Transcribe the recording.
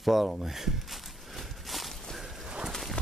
Follow me.